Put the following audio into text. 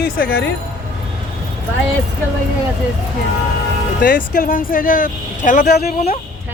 হইছে গাড়ির? ভাই স্কেল ভেঙে গেছে, স্কেল। তো স্কেল ভাঙছে, এটা ঠেলা দেওয়া যাইব না?